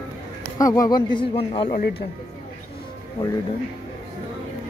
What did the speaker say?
One, this is one already done. Already done.